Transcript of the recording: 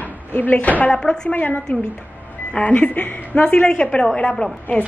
Y le dije, para la próxima ya no te invito. Ah, no, sí le dije, pero era broma.